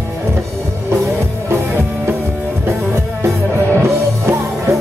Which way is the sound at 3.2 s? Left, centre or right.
Right.